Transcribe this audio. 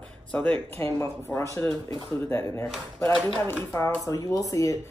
So that came month before. I should have included that in there. But I do have an e-file, so you will see it.